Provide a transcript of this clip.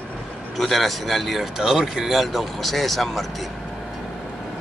Ruta Nacional Libertador General Don José de San Martín.